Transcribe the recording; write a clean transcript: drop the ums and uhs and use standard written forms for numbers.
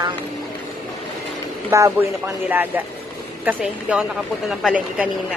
Baboy na pangnilaga. Kasi hindi ako nakapunta ng palengke kanina.